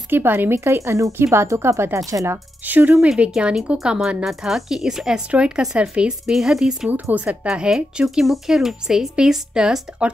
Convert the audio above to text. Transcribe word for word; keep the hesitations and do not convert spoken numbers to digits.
इसके बारे में कई अनोखी बातों का पता चला। शुरू में वैज्ञानिकों का मानना था कि इस एस्टेरॉयड का सरफेस बेहद ही स्मूथ हो सकता है, जो कि मुख्य रूप से स्पेस डस्ट और।